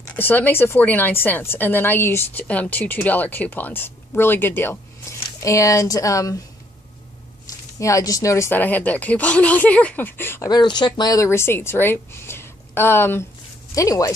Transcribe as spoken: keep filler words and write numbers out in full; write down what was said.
So that makes it forty-nine cents. And then I used um, two two dollar coupons. Really good deal. And, um, yeah, I just noticed that I had that coupon on there. I better check my other receipts, right? Um, anyway.